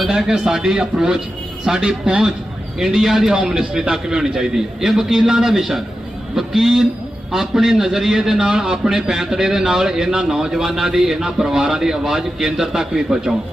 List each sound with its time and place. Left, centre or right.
0.1 s a man's voice: centre